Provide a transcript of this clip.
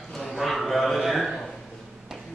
Little Murder Valley here.